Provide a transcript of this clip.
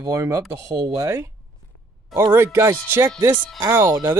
Volume up the whole way. All right, guys, check this out. Now,